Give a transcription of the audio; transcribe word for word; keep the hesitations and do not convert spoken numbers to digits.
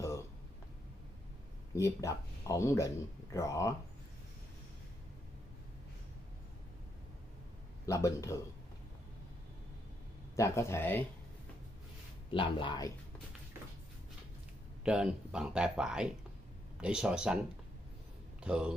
Thường. Nhịp đập ổn định, rõ là bình thường. Ta có thể làm lại trên bàn tay phải để so sánh thượng.